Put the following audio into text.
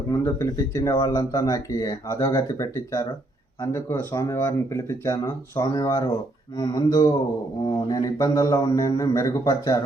ముందు పిలిపించిన వాళ్ళంతా నాకు అధోగతి పెట్టించారు. అందుకు స్వామివారిని పిలిపించాను. స్వామివారు ముందు నేను ఇబ్బందుల్లో ఉన్నాను మెరుగుపరిచారు.